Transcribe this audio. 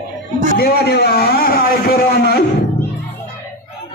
देवा देवा. काय करावं मग?